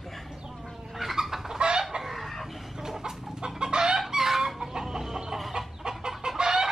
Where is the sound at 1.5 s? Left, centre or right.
Right.